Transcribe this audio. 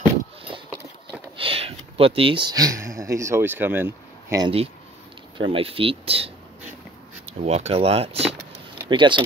But these always come in handy for my feet. I walk a lot. We got some